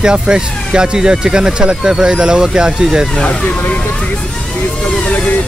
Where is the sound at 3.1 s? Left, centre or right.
Centre.